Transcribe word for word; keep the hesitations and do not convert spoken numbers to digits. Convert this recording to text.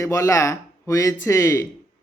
বলা হয়েছে।